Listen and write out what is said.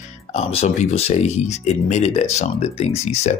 Some people say he's admitted that some of the things he said.